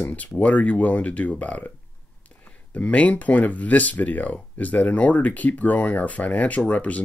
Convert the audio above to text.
What are you willing to do about it? The main point of this video is that in order to keep growing our financial representation,